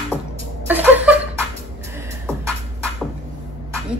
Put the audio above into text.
You